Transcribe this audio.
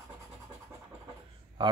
All